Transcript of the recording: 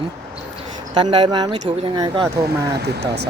ท่านใดมาไม่ถูกยังไงก็โทรมาติดต่อส